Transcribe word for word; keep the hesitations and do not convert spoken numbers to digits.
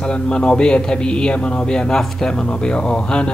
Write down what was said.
منابع طبیعی، منابع نفت، منابع آهن.